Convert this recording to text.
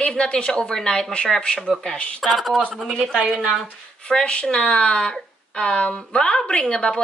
Leave natin siya overnight. Masarap siya bukas. Tapos, bumili tayo ng fresh na, wow, bring nga ba po?